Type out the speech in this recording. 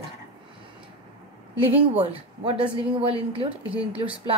Living world. What does living world include? It includes plants.